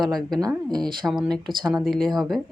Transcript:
লাগবে না, এই সামান্য একটু ছানা দিলে হবে।